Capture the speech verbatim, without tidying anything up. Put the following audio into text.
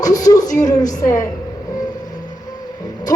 Korkusuz yürürse.